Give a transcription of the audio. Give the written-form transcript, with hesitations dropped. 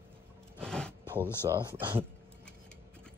Pull this off.